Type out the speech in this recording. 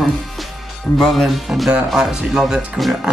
From Berlin, and I absolutely love it. It's called